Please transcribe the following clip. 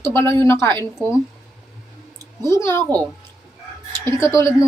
Ito ba lang yung nakain ko? Busog na ako. Hindi katulad nung